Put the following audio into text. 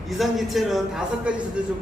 이상기체는 다섯 가지 전자.